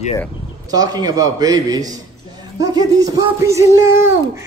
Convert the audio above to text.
Yeah. Talking about babies, look at these puppies, hello!